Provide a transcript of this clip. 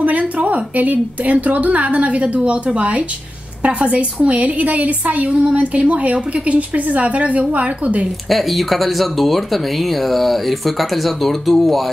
Como ele entrou. Ele entrou do nada na vida do Walter White pra fazer isso com ele, e daí ele saiu no momento que ele morreu, porque o que a gente precisava era ver o arco dele. É, e o catalisador também, ele foi o catalisador do